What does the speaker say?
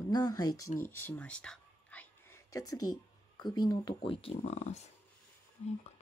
な配置にしました。はい。じゃあ次、首のとこ行きます。この辺かな。